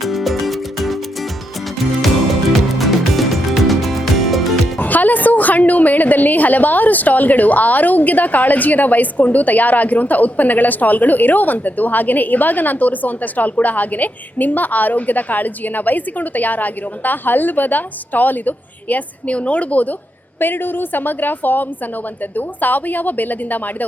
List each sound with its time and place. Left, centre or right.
0.0 s music: centre
4.8 s a woman's voice: left
20.4 s a woman's voice: left